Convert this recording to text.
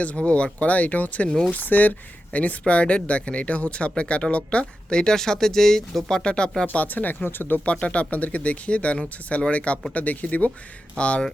ভাবে ওয়ার্ক করা। এটা হচ্ছে নুরসের ইন্সপায়ার্ডেড। দেখেন এটা হচ্ছে আপনার ক্যাটালগটা। তো এটার সাথে যেই দোপাট্টাটা আপনারা পাচ্ছেন, এখন হচ্ছে দোপাট্টাটা আপনাদেরকে দেখিয়ে দেন হচ্ছে সালোয়ারের কাপড়টা দেখিয়ে দিব। আর